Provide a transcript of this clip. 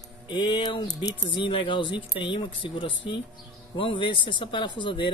E um bitzinho legalzinho que tem imã que segura assim. Vamos ver se essa parafusadeira.